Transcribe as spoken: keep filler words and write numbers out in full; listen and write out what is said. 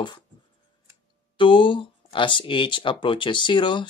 two as h approaches zero.